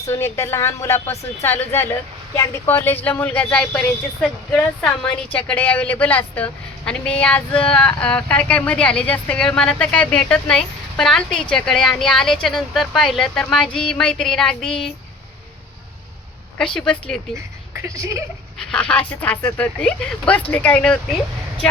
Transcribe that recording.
एकदा लहान मुलापासून चालू झालं की अगदी कॉलेजला मुलगा जाईपर्यंत सगळं सामान हिच्याकडे अवेलेबल असतं. आणि मी आज काय काय मध्ये आले, जास्त वेळ मला तर काय भेटत नाही, पण आलते हिच्याकडे आणि आल्याच्या नंतर पाहिलं तर माझी मैत्रीण अगदी कशी बसली होती, कशी? अशीच हसत होती, बसली काही नव्हती.